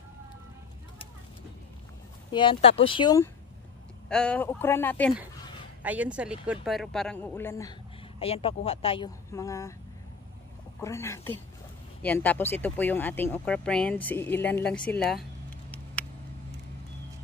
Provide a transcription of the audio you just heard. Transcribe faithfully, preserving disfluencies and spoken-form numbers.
Yan, tapos yung uh, okra natin. Ayun sa likod, pero parang uulan na. Ayan, pakuha tayo mga okra natin. Yan, tapos ito po yung ating okra, friends. Iilan lang sila.